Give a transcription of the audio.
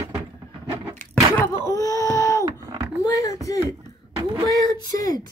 Trouble. Oh! Lancet! Lancet!